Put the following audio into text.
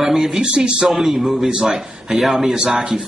I mean, if you see so many movies like Hayao Miyazaki